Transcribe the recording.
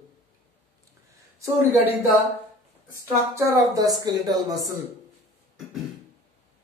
So regarding the structure of the skeletal muscle.